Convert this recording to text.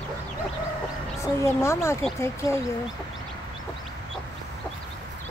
So your mama could take care of you.